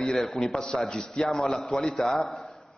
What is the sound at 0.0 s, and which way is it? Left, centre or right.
A man's voice, centre.